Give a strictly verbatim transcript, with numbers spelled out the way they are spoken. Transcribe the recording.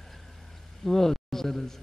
બહુ સરસ.